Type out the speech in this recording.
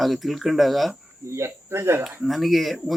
ಹಾಗೆ ತಿಳ್ಕೊಂಡಾಗ ನನಗೆ.